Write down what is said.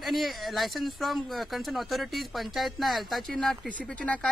Any license from concern authorities, panchayat ना, हेल्थाची ना, टीसीपीची ना, काय.